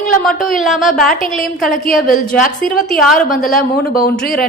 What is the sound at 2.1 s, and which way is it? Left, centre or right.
A woman's voice, left.